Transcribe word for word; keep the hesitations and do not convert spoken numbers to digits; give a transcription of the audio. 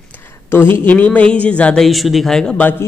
तो ही इन्हीं में ही ये ज़्यादा इशू दिखाएगा, बाकी।